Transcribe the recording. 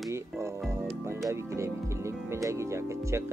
और पंजाबी ग्रेवी की लिंक मिल जाएगी, जाकर चेक।